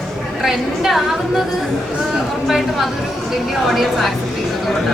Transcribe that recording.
Trend ആവുന്നത് ഉറപ്പായിട്ടും അതൊരു വലിയ ഓഡിയൻസ് ആക്സെപ്റ്റ് ചെയ്യുന്നത് കൊണ്ടാണ്.